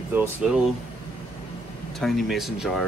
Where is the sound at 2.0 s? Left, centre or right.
Centre.